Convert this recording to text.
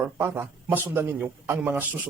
Para masundan ninyo ang mga susunod.